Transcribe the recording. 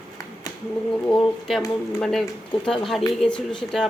এবং ও কেমন মানে কোথাও হারিয়ে গেছিলো সেটা।